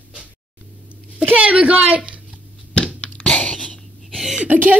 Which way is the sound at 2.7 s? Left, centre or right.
Left.